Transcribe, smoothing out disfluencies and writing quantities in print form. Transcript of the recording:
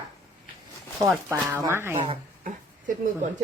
ทอดปลามาให้ อ่ะเช็ดมือก่อน